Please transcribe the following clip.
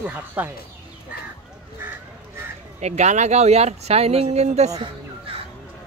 हारता है। एक गाना गाओ यार, shining in the.